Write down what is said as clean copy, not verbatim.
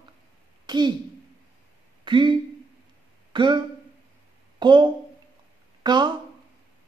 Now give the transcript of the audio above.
Qui, Q, que, co, K.